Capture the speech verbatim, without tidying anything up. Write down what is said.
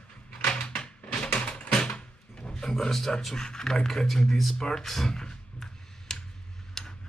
I'm gonna start to, by cutting this part.